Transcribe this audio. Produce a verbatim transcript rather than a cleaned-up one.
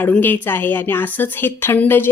काढून घ्यायचं आहे आणि असंच हे थंड जे.